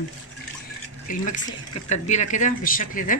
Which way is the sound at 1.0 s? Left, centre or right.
Left.